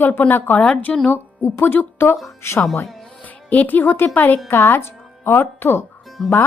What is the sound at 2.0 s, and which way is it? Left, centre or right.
Speech, left.